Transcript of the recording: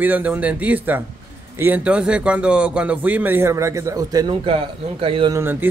Fui donde un dentista. Y entonces cuando fui me dijeron, ¿verdad que usted nunca ha ido a un dentista?